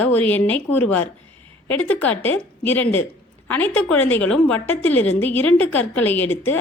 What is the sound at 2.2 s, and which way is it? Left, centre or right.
A woman's voice, centre.